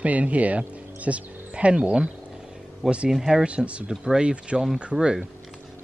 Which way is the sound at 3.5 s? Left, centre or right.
Right.